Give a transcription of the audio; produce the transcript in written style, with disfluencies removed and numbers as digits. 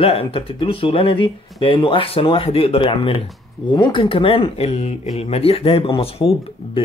لا، انت بتديله الشغلانة دي لأنه أحسن واحد يقدر يعملها. وممكن كمان المديح ده يبقى مصحوب.